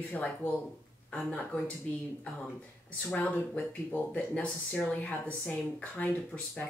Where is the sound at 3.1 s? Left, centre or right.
Left.